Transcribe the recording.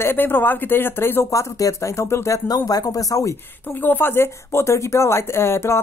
É bem provável que esteja 3 ou 4 tetos, tá? Então pelo teto não vai compensar o ir. Então o que que eu vou fazer? Vou ter que ir pela